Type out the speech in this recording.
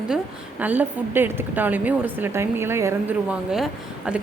வந்து நல்ல ஃபுட்டு எடுத்துக்கிட்டாலுமே ஒரு சில டைம்ல இறந்துருவாங்க. அதுக்கு.